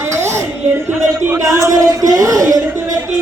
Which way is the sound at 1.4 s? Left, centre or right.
Right.